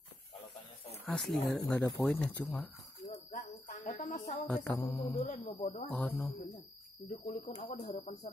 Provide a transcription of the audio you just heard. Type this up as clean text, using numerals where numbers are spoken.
Asli nggak ada poinnya, cuma batang pohon. Dikulikun aku di hadapan.